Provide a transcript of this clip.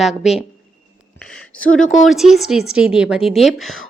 লাগবে। শুরু করছি শ্রী শ্রী দেবাদিদেব।